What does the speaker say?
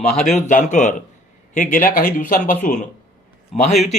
महादेव जानकर हे गेल्या काही दिवसांपासून महायुती.